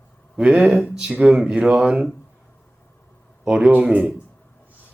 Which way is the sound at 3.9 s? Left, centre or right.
Centre.